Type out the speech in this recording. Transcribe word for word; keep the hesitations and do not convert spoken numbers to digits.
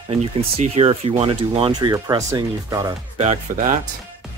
And you can see here if you want to do laundry or pressing, you've got a bag for that.